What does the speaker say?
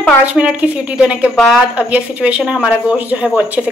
5 minute की सीटी देने के बाद अब ये सिचुएशन है, हमारा गोश्त जो है वो अच्छे से।